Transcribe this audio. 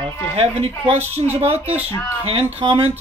If you have any questions about this, you can comment.